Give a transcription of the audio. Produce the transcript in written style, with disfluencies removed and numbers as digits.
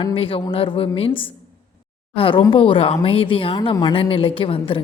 ஆன்மீக உணர்வு மீன்ஸ் ரொம்ப ஒரு அமைதியான மனநிலைக்கு வந்துருங்க.